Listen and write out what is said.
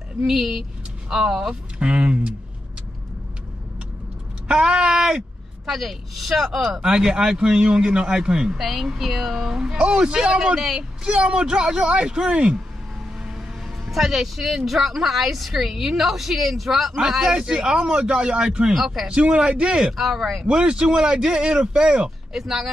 Me off. Hey! Tajay, shut up. I get ice cream, you don't get no ice cream. Thank you. Oh, she almost dropped your ice cream. Tajay, she didn't drop my ice cream. You know she didn't drop my ice cream. I said she almost dropped your ice cream. Okay. She went like this. All right. What if she went like this, it'll fail. It's not gonna.